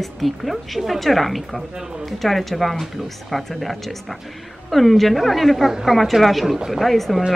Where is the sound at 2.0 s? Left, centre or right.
Centre.